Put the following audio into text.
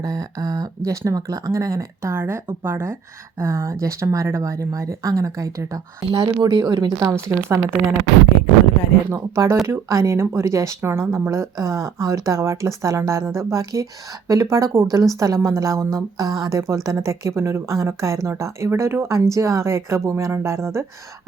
ജ്യേഷ്ഠ മക്കൾ, അങ്ങനെ അങ്ങനെ താഴെ ഉപ്പാടെ ജ്യേഷ്ഠന്മാരുടെ ഭാര്യമാർ, അങ്ങനെയൊക്കെ ആയിട്ട് കേട്ടോ. എല്ലാവരും കൂടി ഒരുമിച്ച് താമസിക്കുന്ന സമയത്ത് ഞാൻ എപ്പോഴും കേൾക്കുന്ന ഒരു കാര്യമായിരുന്നു, ഉപ്പാടെ ഒരു അനിയനും ഒരു ജ്യേഷ്ഠനുമാണ് നമ്മൾ ആ ഒരു തറവാട്ടിലെ സ്ഥലം ഉണ്ടായിരുന്നത്. ബാക്കി വല്യപ്പാടെ കൂടുതലും സ്ഥലം മന്ദലാകുന്നും അതേപോലെ തന്നെ തെക്കേ പുന്നൂരും അങ്ങനെയൊക്കെ ആയിരുന്നു കേട്ടോ. ഇവിടെ ഒരു 5-6 ഏക്കർ ഭൂമിയാണ് ഉണ്ടായിരുന്നത്.